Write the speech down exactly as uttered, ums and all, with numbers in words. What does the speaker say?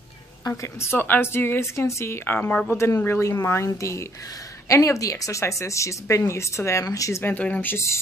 Okay, so as you guys can see, uh, Marble didn't really mind the any of the exercises. She's been used to them. She's been doing them. She's